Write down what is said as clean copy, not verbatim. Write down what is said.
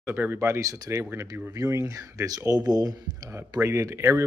What's up, everybody? So today we're going to be reviewing this Oval braided area.